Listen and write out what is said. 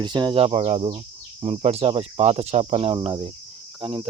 ఇడిచిన చేప కాదు, మునుపటి చేప, పాత చేపనే ఉన్నది. కానీ ఇంత.